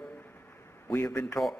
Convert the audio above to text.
We have been taught